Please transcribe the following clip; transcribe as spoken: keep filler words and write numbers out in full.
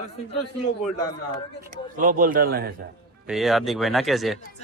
Slow ball डालना। Slow બોલ ડાલના હે સર. એ હાર્દિકભાઈ નાખે છે.